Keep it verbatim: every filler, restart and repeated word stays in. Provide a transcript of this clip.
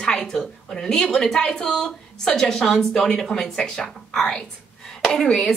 Title. I'm gonna leave on the title suggestions down in the comment section. All right. Anyways.